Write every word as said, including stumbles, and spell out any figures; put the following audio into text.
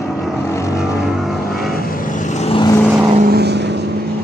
(no speech)